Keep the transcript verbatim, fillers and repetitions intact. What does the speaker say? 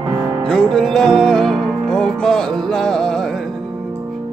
You're the love of my life.